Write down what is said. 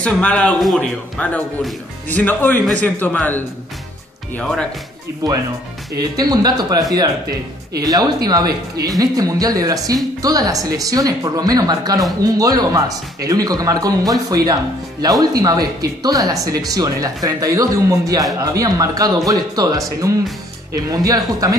Eso es mal augurio, mal augurio. Diciendo, uy, me siento mal. ¿Y ahora qué? Y bueno, tengo un dato para tirarte. La última vez, en este Mundial de Brasil, todas las selecciones por lo menos marcaron un gol o más. El único que marcó un gol fue Irán. La última vez que todas las selecciones, las 32 de un Mundial, habían marcado goles todas en un Mundial justamente.